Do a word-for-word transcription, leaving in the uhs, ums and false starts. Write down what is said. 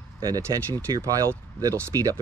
and attention to your pile, that'll speed up the